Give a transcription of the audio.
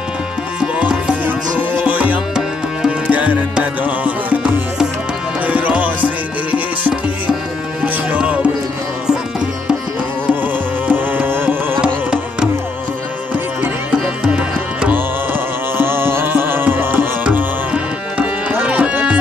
با که گویم گر ندانی راز عشق جاودانی.